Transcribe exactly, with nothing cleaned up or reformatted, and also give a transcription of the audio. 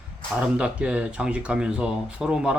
아름답게 장식하면서 서로 말하.